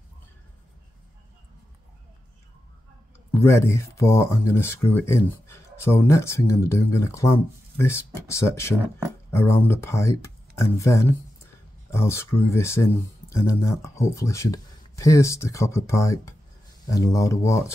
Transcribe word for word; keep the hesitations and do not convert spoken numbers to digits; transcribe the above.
Ready for I'm gonna screw it in. So next thing I'm gonna do, I'm gonna clamp this section around the pipe and then I'll screw this in, and then that hopefully should pierce the copper pipe and allow the water.